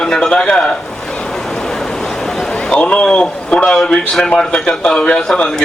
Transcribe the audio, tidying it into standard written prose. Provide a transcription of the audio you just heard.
ನಡೆದಾಗ ಅವನು ಕೂಡ ವೀಕ್ಷಣೆ ಮಾಡ್ತಕ್ಕಂಥ ಹವ್ಯಾಸ ನನಗೆ.